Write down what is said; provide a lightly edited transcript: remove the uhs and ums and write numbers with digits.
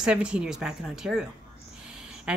17 years back in Ontario. And